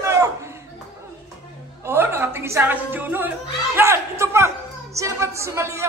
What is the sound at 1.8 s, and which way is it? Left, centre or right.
Speech, centre.